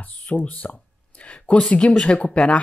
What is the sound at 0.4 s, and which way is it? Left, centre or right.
Speech, left.